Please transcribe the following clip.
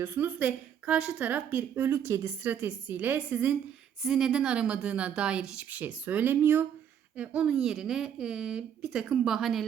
Ve karşı taraf bir ölü kedi stratejisiyle sizi neden aramadığına dair hiçbir şey söylemiyor. Onun yerine bir takım bahaneler.